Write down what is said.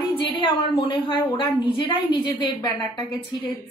জেরে আমার মনে হয় ওরা নিজেরাই নিজেদের ব্যানারটাকে ছিঁড়ে।